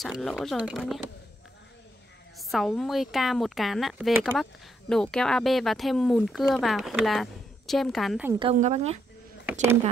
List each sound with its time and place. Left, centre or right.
0.0 s a woman's voice: centre
2.3 s a woman's voice: centre
8.3 s speech: centre
9.5 s a woman's voice: centre